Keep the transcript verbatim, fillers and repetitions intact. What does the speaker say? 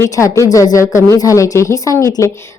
छातीत जळजळ कमी झाल्याचेही सांगितले.